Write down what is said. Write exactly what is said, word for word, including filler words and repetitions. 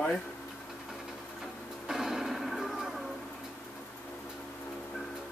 Bye.